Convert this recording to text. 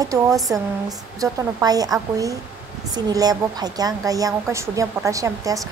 To chwng jotono pai akui chini lab o phaikha, hwnkhe yango khe sodium potassium test.